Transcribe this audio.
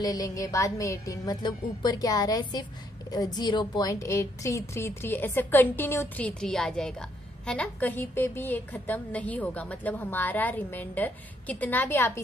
ले लेंगे, बाद में 18, मतलब ऊपर क्या आ रहा है सिर्फ 0.8333 ऐसे कंटिन्यू 3 3 आ जाएगा, है ना। कहीं पे भी ये खत्म नहीं होगा, मतलब हमारा रिमाइंडर कितना भी आप।